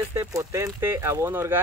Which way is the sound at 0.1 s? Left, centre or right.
Centre.